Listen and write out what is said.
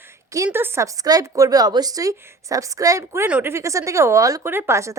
কিন্তু সাবস্ক্রাইব করবে অবশ্যই, সাবস্ক্রাইব করে নোটিফিকেশানটাকে অল করে পাশে।